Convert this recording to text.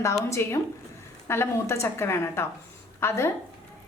ഉണ്ടാവും ചെയ്യും. നല്ല മൂത്ത ചക്ക വേണം കേട്ടോ. അത്.